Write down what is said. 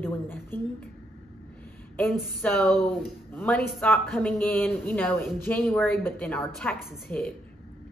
Doing nothing. And so money stopped coming in, you know, in January, but then our taxes hit.